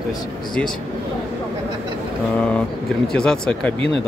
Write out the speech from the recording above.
То есть здесь герметизация кабины